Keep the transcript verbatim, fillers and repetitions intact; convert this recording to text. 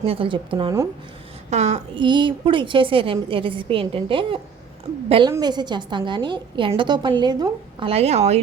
కృతజ్ఞతలు చెప్తున్నాను. ఈ ఇప్పుడు చేసే రెసిపీ ఏంటంటే బెల్లం వేసి చేస్తాం, కానీ ఎండతో పని లేదు, అలాగే ఆయిల్.